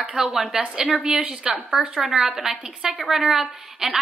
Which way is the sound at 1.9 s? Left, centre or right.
Centre.